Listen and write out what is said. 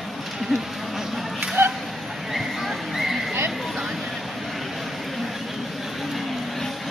I have lasagna.